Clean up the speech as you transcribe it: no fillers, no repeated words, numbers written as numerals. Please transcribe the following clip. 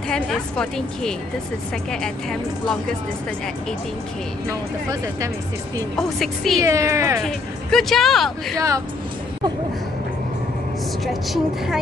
Attempt is 14K. This is second attempt, longest distance at 18K. No, the first attempt is 16. Oh, 16. Yeah. Okay. Good job. Good job. Stretching time.